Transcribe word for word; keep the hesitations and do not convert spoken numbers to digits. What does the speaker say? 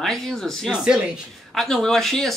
Assim, ó. Excelente. Ah, não, eu achei.